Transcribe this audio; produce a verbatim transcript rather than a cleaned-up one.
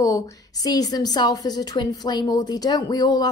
Sees themselves as a twin flame or they don't. We all have.